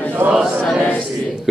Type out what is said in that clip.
Χριστός Ανέστη.